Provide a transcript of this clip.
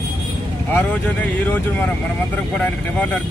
ఆ రోజునే ఈ రోజు మనమందరం కూడా ఆయనకు నివాళులు.